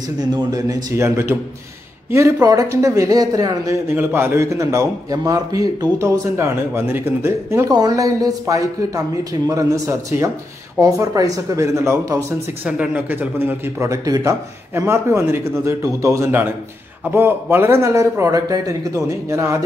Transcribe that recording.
നിന്നുകൊണ്ട് തന്നെ ചെയ്യാൻ പറ്റും. ഈ ഒരു പ്രോഡക്റ്റിന്റെ വില എത്രയാണെന്ന് നിങ്ങളിപ്പോൾ ആലോചിക്കുന്നുണ്ടാവും. MRP 2000 ആണ് വന്നിരിക്കുന്നത്. നിങ്ങൾക്ക് ഓൺലൈനിൽ spike tummy trimmer എന്ന് സെർച്ച് ചെയ്യാം. ഓഫർ പ്രൈസ് ഒക്കെ വരുന്നുണ്ടാവും. 1600-നൊക്കെ ചിലപ്പോൾ നിങ്ങൾക്ക് ഈ പ്രോഡക്റ്റ് കിട്ടാം. MRP വന്നിരിക്കുന്നത് 2000 ആണ്. അപ്പോൾ വളരെ നല്ലൊരു പ്രോഡക്റ്റായിട്ട് എനിക്ക് തോന്നി. ഞാൻ ആദ്യം